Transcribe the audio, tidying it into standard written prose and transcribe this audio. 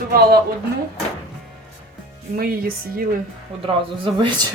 Готувала одну, і ми її з'їли одразу за вечір.